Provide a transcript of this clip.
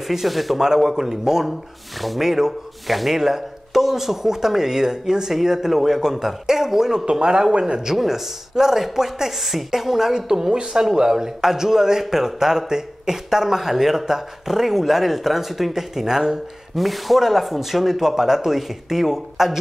Beneficios de tomar agua con limón, romero, canela, todo en su justa medida y enseguida te lo voy a contar. ¿Es bueno tomar agua en ayunas? La respuesta es sí. Es un hábito muy saludable. Ayuda a despertarte, estar más alerta, regular el tránsito intestinal, mejora la función de tu aparato digestivo, ayuda